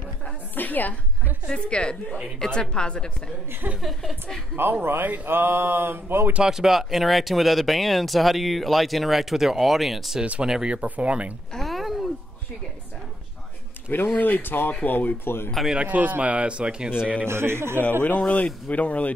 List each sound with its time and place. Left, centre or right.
0.6 s a sound: left
1.5 s a woman's voice: left
3.8 s speech: centre
4.6 s speech: right
6.4 s speech: centre
10.4 s speech: centre
10.8 s speech: right
11.5 s a sound: centre
13.8 s speech: left
15.2 s speech: left
15.9 s speech: right
17.3 s a man's voice: right
18.0 s speech: left